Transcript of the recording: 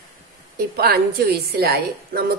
ഇപ്പൊ 5 വിസിലായി. നമുക്ക്